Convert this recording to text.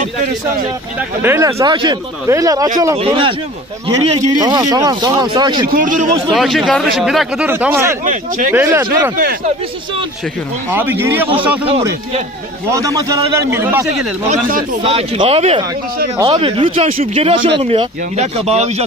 Beyler sakin. Beyler açalım. Beyler. Geriye geriye. Tamam sakin. Koridoru boş bırakın. Sakin kardeşim, bir dakika durun tamam. Beyler durun. Çekiyorum. Abi geriye boşaltalım burayı. Bu adama zarar vermeyelim. Bak gelelim organize. Sakin. Abi lütfen şu geri açalım ya. Bir dakika bağlayacağız.